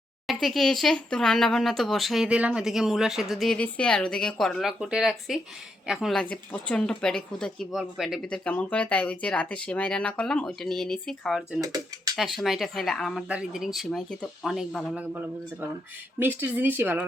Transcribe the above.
থেকে এসে তো রান্না বান্না তো বসাই দিলাম, এদিকে মূলা সেদ্ধ দিয়ে দিছি আর ওদিকে করলা কুটে রাখছি। এখন লাগছে প্রচণ্ড পেটে ক্ষুধা, কি বলবো, পেটের ভিতর কেমন করে। তাই ওই যে রাতে সেমাই রান্না করলাম, ওইটা নিয়ে নিয়েছি খাওয়ার জন্য। তাই সেমাইটা খাইলে আর আমার দ্বারা ইদানিং সেমাই খেতে অনেক ভালো লাগে বলে বুঝতে পারবো না, মিষ্টির জিনিসই ভালো।